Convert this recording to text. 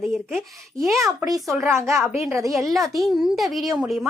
இருக்கு. ஏன் அப்படி சொல்றாங்க அப்படின்றது எல்லாத்தையும் இந்த வீடியோ மூலியமா.